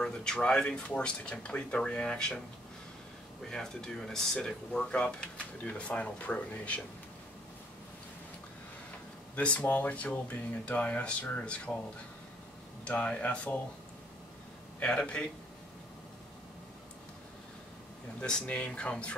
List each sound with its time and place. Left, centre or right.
0.0 s speech: centre
3.4 s speech: centre
9.3 s speech: centre
12.8 s speech: centre
14.8 s speech: centre
18.2 s speech: centre